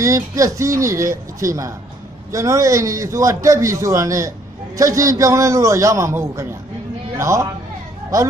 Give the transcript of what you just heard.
ပျက်စီးနေတဲ့အချိန်မှာ ကျွန်တော်တို့အိမ်ဒီအစိုးရတက်ပြီဆိုတာနဲ့ ချက်ချင်းပြောင်းလဲလို့တော့ရမှာမဟုတ်ဘူးခင်ဗျနော်။ ဘာ